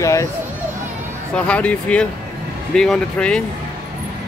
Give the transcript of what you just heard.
Guys, so how do you feel being on the train?